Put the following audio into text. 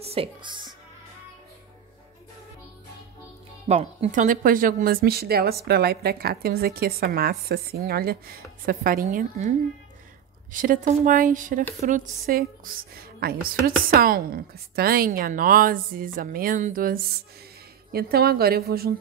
Secos. Bom, então depois de algumas mexidelas pra lá e pra cá, temos aqui essa massa assim, olha, essa farinha. Cheira tão bem, cheira frutos secos. Aí, os frutos são castanha, nozes, amêndoas. Então, agora eu vou juntar.